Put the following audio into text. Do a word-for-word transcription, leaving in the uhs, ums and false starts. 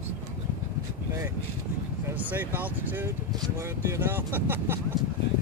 Hey, at a safe altitude, what do you know?